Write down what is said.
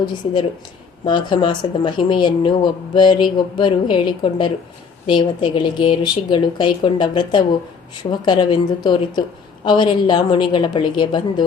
ಪೂಜಿಸಿದರು. ಮಾಘಮಾಸದ ಮಹಿಮೆಯನ್ನು ಒಬ್ಬರಿಗೊಬ್ಬರು ಹೇಳಿಕೊಂಡರು. ದೇವತೆಗಳಿಗೆ ಋಷಿಗಳು ಕೈಕೊಂಡ ವ್ರತವು ಶುಭಕರವೆಂದು ತೋರಿತು. ಅವರೆಲ್ಲ ಮುನಿಗಳ ಬಳಿಗೆ ಬಂದು.